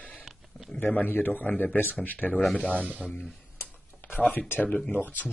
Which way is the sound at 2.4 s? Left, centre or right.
Centre.